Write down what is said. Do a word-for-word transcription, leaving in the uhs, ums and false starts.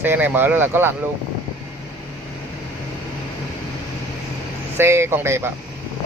Xe này mở lên là có lạnh luôn. Xe còn đẹp ạ. À.